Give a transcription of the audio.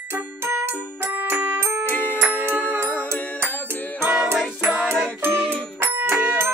And I said, always try to keep. Yeah.